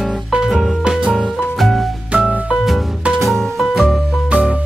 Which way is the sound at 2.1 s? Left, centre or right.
Right.